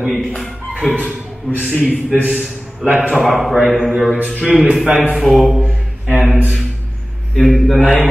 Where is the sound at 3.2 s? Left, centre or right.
Centre.